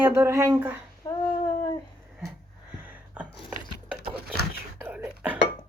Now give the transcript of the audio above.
Моя дорогенька. Ай. А ну, так от чуть-чуть далі.